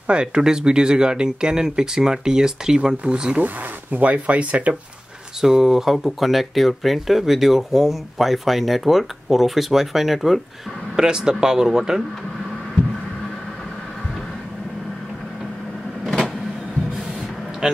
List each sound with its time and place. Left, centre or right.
0.0 s speech: centre
5.4 s speech: centre
11.0 s speech: centre
17.6 s speech: centre